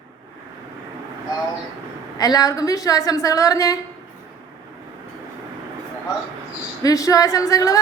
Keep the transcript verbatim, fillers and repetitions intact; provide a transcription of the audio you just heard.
എല്ലാവർക്കും വിഷു ആശംസകൾ പറഞ്ഞേ. വിഷു ആശംസകൾ.